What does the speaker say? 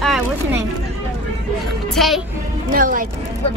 All right, what's your name? Tay. No, like.